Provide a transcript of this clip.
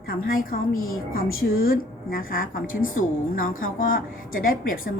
ทำให้เขามีความชื้นนะคะ ความชื้นสูงน้องเขาก็จะได้เปรียบเสมอ